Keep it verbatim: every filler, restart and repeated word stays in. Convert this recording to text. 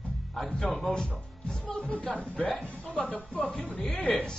I become emotional. This motherfucker got a bat. I'm about to fuck him in the ass.